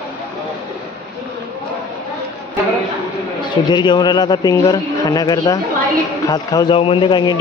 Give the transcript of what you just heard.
सुधीर घेऊन राहिला आता पिंगर खाण्याकरता, खात खाऊ जाऊ म्हणजे काय.